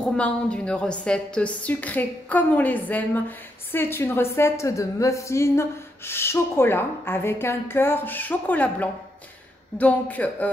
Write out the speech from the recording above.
Gourmande, une recette sucrée comme on les aime. C'est une recette de muffins chocolat avec un cœur chocolat blanc. Donc,